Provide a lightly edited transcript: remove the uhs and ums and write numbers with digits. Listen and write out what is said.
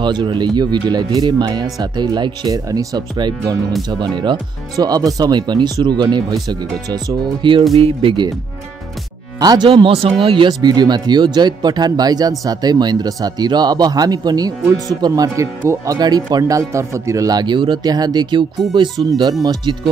हजुरहरूले यो भिडियोलाई धेरै माया साथै लाइक, सेयर अनि सब्सक्राइब गर्नुहुन्छ भनेर। सो अब समय पनि सुरु गर्ने भइसकेको छ। So here we begin. आज मसँग यस भिडियोमा थियो जैद पठान भाइजान साथै महेन्द्र साथी र अब हामी पनि ओल्ड सुपर मार्केटको अगाडि पण्डालतर्फतिर लाग्यौँ र त्यहाँ देख्यौँ खुबै सुन्दर मस्जिदको।